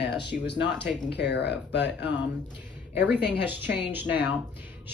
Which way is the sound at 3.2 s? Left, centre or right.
Left.